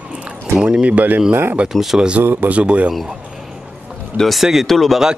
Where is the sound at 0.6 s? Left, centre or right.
Right.